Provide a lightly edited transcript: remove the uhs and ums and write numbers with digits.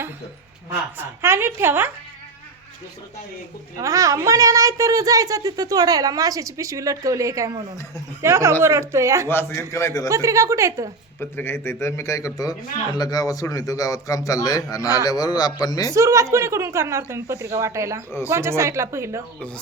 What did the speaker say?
हा, नीट ठेवा. हा, म्हण्या नाही तर जायचं तिथं तोडायला, माशाची पिशवी लटकवली काय म्हणून तेव्हा का ओरडतोय या. वास येईल का नाही त्याला? पत्रिका कुठे येतं? पत्रिका येते तर मी काय करतो, त्यांना गावात सोडून येतो, गावात काम चाललंय आणि आल्यावर आपण मी सुरुवात कोणीकडून करणार तुम्ही पत्रिका वाटायला? कोणत्या साईडला पहिलं?